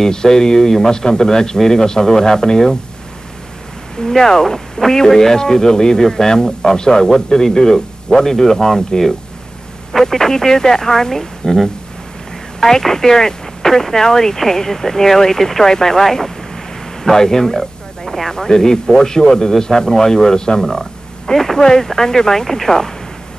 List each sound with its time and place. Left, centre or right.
0.0 s a man's voice: left
4.0 s speech: centre
18.3 s a man's voice: centre
21.3 s speech: centre